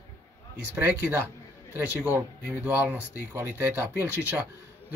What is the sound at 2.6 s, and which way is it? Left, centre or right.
Speech, right.